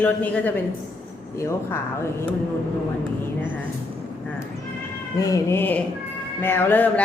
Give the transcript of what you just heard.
รถนี้ก็จะเป็นสีขาวๆอย่างนี้มันนวลๆอย่างนี้นะคะ นี่นี่แมวเริ่มแล้ว